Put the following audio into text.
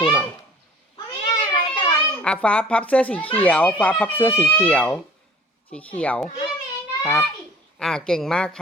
รูหน่อย อ่ะฟ้าพับเสื้อสีเขียว ฟ้าพับเสื้อสีเขียว สีเขียว ครับ เก่งมาก